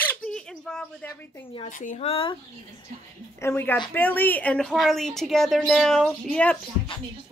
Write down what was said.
To be involved with everything, Yossi, huh? And we got Billy and Harley together now. Yep.